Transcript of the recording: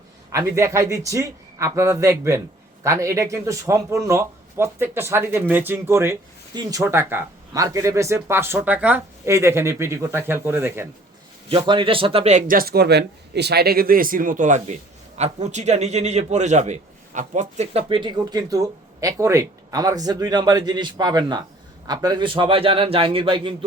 আমি দেখাই দিচ্ছি, আপনারা দেখবেন, কারণ এটা কিন্তু সম্পূর্ণ প্রত্যেকটা শাড়িতে ম্যাচিং করে 300 টাকা, মার্কেটে বেচে 500 টাকা। এই দেখেন, এই পেটিকোটটা খেয়াল করে দেখেন, যখন এটার সাথে আপনি অ্যাডজাস্ট করবেন এই শাড়িটা কিন্তু এসির মতো লাগবে, আর কুচিটা নিজে নিজে পরে যাবে। আর প্রত্যেকটা পেটিকোট কিন্তু অ্যাকোরেট, আমার কাছে 2 নম্বরের জিনিস পাবেন না। আপনারা কিন্তু সবাই জানেন জাহাঙ্গীর ভাই কিন্তু।